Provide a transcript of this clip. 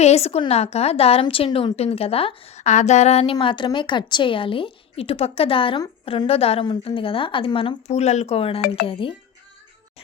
వేసుకున్నాక దారం చెండు ఉంటుంది కదా, ఆ దారాన్ని మాత్రమే కట్ చేయాలి. ఇటుపక్క దారం రెండో దారం ఉంటుంది కదా, అది మనం పూలు అల్లుకోవడానికి అది.